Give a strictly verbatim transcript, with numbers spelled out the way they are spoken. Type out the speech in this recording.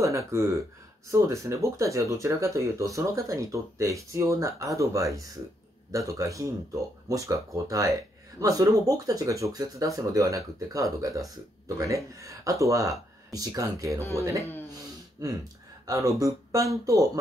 はなく、そうですね、僕たちはどちらかというと、その方にとって必要なアドバイスだとかヒント、もしくは答え。まあそれも僕たちが直接出すのではなくてカードが出すとかね。あとは位置関係の方でね。うん。あの、物販と、ま